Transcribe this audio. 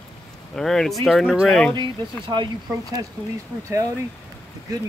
All right, it's starting to rain. This is how you protest police brutality. The good.